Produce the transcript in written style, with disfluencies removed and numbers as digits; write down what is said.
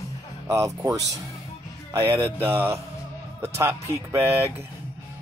Of course, I added the Top Peak bag.